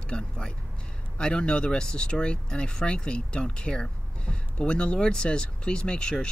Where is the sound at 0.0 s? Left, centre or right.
Left.